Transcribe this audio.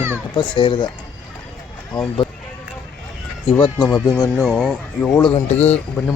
ಮಂಟಪ ಸೇರಿದ. ಅವನು ಇವತ್ತು ನಮ್ಮ ಅಭಿಮನ್ಯು 7 ಗಂಟೆಗೆ ಬನ್ನಿ.